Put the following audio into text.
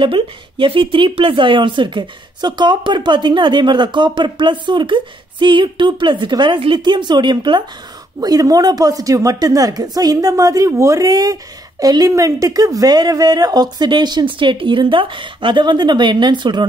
Fe3+ ions இருக்குது. So copper பார்த்தீங்கன்னா அதே மாதிரி தான், காப்பர் ப்ளஸ்ஸும் இருக்குது, Cu2+ இருக்குது. வேற லித்தியம் சோடியம்க்குலாம் இது மோனோ பாசிட்டிவ் மட்டும்தான் இருக்குது. ஸோ இந்த மாதிரி ஒரே எலிமெண்ட்டுக்கு வேறு வேறு ஆக்சிடேஷன் ஸ்டேட் இருந்தால் அதை வந்து நம்ம என்னன்னு சொல்கிறோம்.